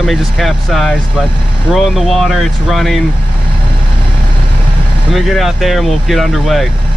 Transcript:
Somebody just capsized, but we're on the water, it's running. Let me get out there and we'll get underway.